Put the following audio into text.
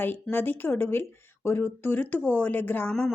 നദിക്കൊടുവിൽ ഒരു തുരുത്തുപോലെ ഗ്രാമം.